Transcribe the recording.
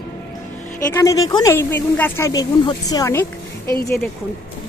এখানে দেখুন এই বেগুন গাছটায় বেগুন হচ্ছে অনেক, এই যে দেখুন।